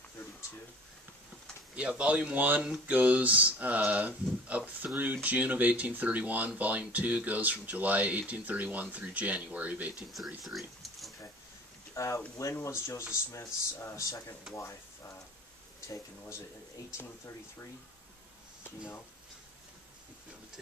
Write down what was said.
32? Yeah, Volume 1 goes up through June of 1831. Volume 2 goes from July 1831 through January of 1833. Okay. When was Joseph Smith's second wife taken? Was it in 1833? Do you know?